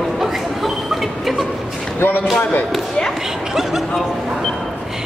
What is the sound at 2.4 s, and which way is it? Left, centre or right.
Speech, left.